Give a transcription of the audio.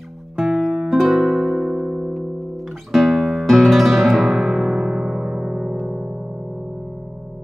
(no speech)